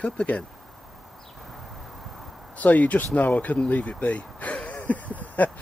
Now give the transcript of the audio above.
Up again. So you just know I couldn't leave it be.